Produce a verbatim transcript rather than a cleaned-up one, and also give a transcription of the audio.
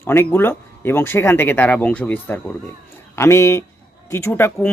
অনেকগুলো, এবং সেখান থেকে তারা বংশবিস্তার করবে। আমি কিছুটা কুম।